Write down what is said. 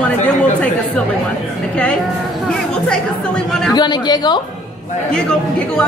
And then we'll take a silly one, okay? Yeah, we'll take a silly one You gonna giggle? Giggle, giggle.